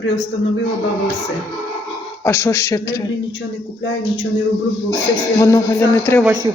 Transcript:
Приостановила баба все. А що ще треба? Меблі нічого не купляю, нічого не роблю, бо все Воно, Галя, не треба.